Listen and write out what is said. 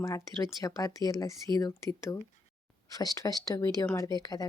ಮಾಡ್ತಿರೋ ಚಪಾತಿ ಎಲ್ಲ ಸೀದೋಗ್ತಿತ್ತು. First first video ಮಾಡಬೇಕಾದಾಗ.